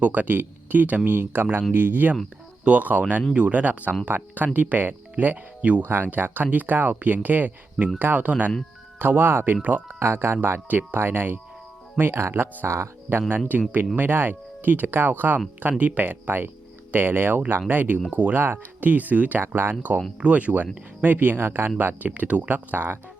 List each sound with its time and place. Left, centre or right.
0.0 s speech: right
10.0 s speech: right
10.7 s speech: right
13.1 s speech: right
19.4 s speech: right
20.1 s speech: right